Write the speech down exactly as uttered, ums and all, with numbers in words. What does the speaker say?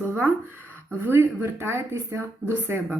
Слова, ви вертаєтеся до себе.